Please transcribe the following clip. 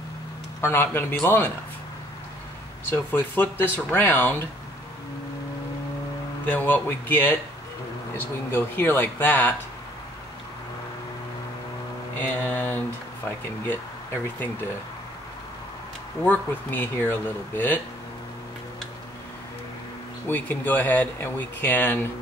are not going to be long enough. So if we flip this around, then what we get is we can go here like that, and if I can get everything to work with me here a little bit, we can go ahead and we can